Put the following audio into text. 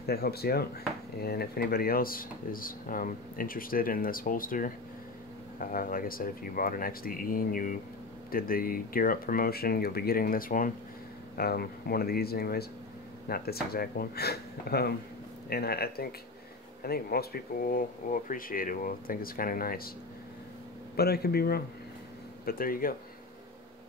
That helps you out. And if anybody else is interested in this holster, like I said, if you bought an XDE and you did the Gear Up promotion, you'll be getting this one. One of these anyways. Not this exact one. And I think most people will appreciate it, will think it's kind of nice. But I could be wrong. But there you go.